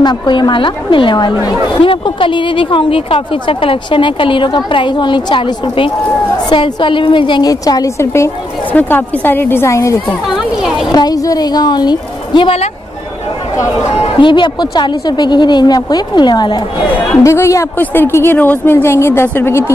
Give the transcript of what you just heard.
में आपको ये माला मिलने वाली है। ये मैं आपको कलीरे दिखाऊंगी, काफी अच्छा कलेक्शन है। कलीरों का प्राइस ओनली 40 रुपए। सेल्स वाले भी मिल जाएंगे 40 रुपए। इसमें काफी सारे डिजाइन है। देखो प्राइस जो रहेगा ओनली ये वाला, ये भी आपको 40 रुपए की ही रेंज में आपको ये मिलने वाला है। देखो ये आपको इस तरीके के रोज मिल जाएंगे 10 रुपए की।